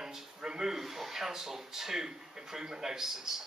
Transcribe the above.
remove or cancel 2 improvement notices.